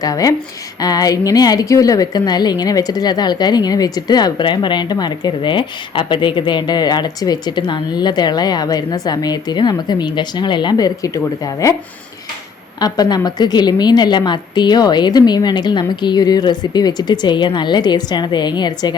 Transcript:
ഇങ്ങനെ ആയിരിക്കുമല്ലോ വെക്കുന്നതല്ലേ. ഇങ്ങനെ വെച്ചിട്ടില്ലാത്ത ആൾക്കാർ ഇങ്ങനെ വെച്ചിട്ട് അഭിപ്രായം പറയാനായിട്ട് മറക്കരുതേ. അപ്പോഴത്തേക്ക് വേണ്ട അടച്ച് വെച്ചിട്ട് നല്ല തിളയാ വരുന്ന സമയത്തിന് നമുക്ക് മീൻ കഷ്ണങ്ങളെല്ലാം പെറുക്കിയിട്ട് കൊടുക്കാവേ. അപ്പം നമുക്ക് കിളിമീനല്ല മത്തിയോ ഏത് മീൻ വേണമെങ്കിലും നമുക്ക് ഈ ഒരു റെസിപ്പി വെച്ചിട്ട് ചെയ്യാം. നല്ല ടേസ്റ്റാണ് തേങ്ങ അരച്ച.